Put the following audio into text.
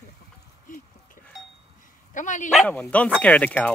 Okay. Come on, Lily. Come on, don't scare the cow.